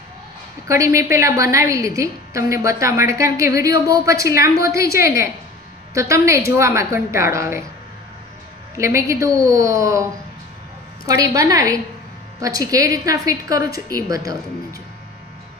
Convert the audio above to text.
કડી મેં પહેલાં બનાવી લીધી તમને બતાવવા માટે, કારણ કે વિડીયો બહુ પછી લાંબો થઈ જાય ને તો તમને જોવામાં કંટાળો આવે. એટલે મેં કીધું કડી બનાવી પછી કેવી રીતના ફિટ કરું છું એ બતાવું તમને. જો.